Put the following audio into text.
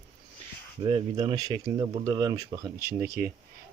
Ve vidanın şeklinde burada vermiş, bakın içindeki.